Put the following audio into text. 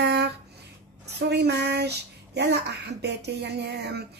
Sur image. يلا أحبتي، يعني.